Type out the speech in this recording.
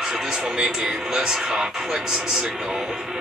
So this will make a less complex signal.